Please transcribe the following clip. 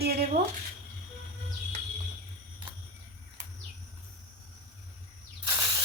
দিয়ে দেবো।